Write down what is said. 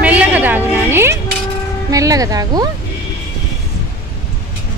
మెల్లగా తాగు నాని, మెల్లగా తాగు.